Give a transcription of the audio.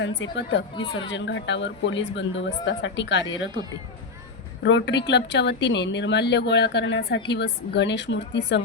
पथक विसर्जन घाटावर पोलीस बंदोबस्तासाठी कार्यरत होते. रोटरी क्लबच्या वतीने निर्माल्य गोळा करण्यासाठी व गणेश मूर्ती.